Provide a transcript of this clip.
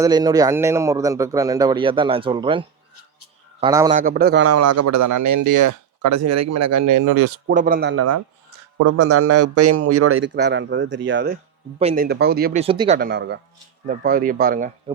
அதில் என்னுடைய அண்ணனும் ஒருத்தன் இருக்கிற நின்றபடியாக தான் நான் சொல்கிறேன். காணாமல் ஆக்கப்பட்டது காணாமல் ஆக்கப்பட்டதான். அண்ணனுடைய கடைசி வரைக்கும் எனக்கு அண்ணன் என்னுடைய கூட பிறந்த அண்ணன் தான். கூட பிறந்த அண்ணன் இப்பயும் உயிரோடு இருக்கிறாரான்றது தெரியாது. இப்போ இந்த பகுதி எப்படி சுற்றி காட்டினா இருக்கா, இந்த பகுதியை பாருங்கள்.